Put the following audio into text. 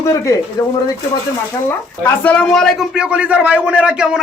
এই যে বন্ধুরা দেখতে পাচ্ছেন মাশাআল্লাহ। আসসালামু আলাইকুম প্রিয় কলিজার ভাই বোনেরা, কেমন